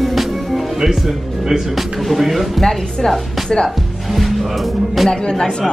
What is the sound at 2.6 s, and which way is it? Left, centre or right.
Speech, centre.